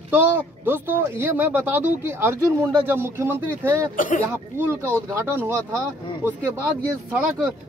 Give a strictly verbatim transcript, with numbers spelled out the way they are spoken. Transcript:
तो दोस्तों ये मैं बता दूं कि अर्जुन मुंडा जब मुख्यमंत्री थे यहाँ पुल का उद्घाटन हुआ था, उसके बाद ये सड़क।